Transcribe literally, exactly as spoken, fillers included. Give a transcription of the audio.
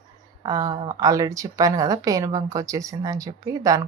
Already చెప్పాను కదా పేనుబంక వచ్చేసింది అని చెప్పి దాని.